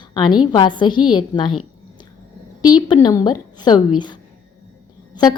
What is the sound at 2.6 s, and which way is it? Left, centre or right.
A woman's voice, centre.